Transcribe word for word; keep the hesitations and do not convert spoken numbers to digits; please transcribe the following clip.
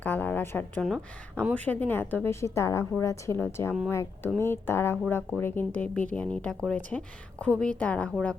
Colour আসার জন্য। আম্মু সেদিন এত বেশি তাড়াহুড়া ছিল যে আম্মু একদমই তাড়াহুড়া করে কিন্তু এই বিরিয়ানিটা করেছে, খুবই তাড়াহুড়া।